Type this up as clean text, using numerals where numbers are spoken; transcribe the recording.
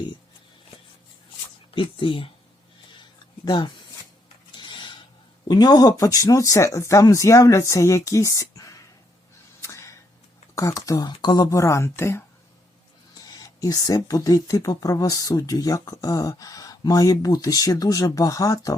Піти. Да. У нього почнуться, там з'являться якісь, як то, колаборанти. І все буде йти по правосуддю, як має бути. Ще дуже багато.